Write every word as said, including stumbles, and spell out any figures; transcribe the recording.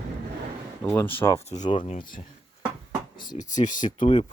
Ландшафт в Жорнівці. Ці всі туї.